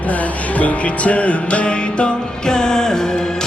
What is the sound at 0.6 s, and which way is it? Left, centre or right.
Music, left.